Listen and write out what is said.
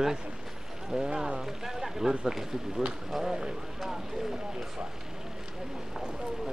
Vezi? Da. Vârfa, te știi cu vârfa.